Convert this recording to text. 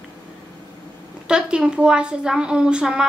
Tot timpul așezam o mușama.